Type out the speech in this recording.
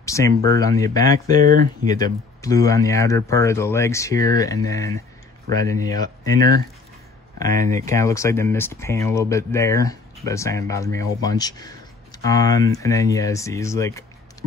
Same bird on the back there. You get the blue on the outer part of the legs here, and then red in the inner. And it kind of looks like the mist paint a little bit there, but it's not gonna bother me a whole bunch. And then yes, these like